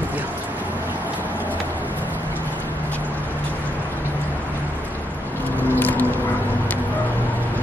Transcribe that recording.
بیا.